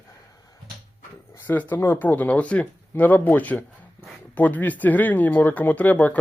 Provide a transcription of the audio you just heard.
Все остальное продано. Оці неробочі по 200 гривень, може, кому треба.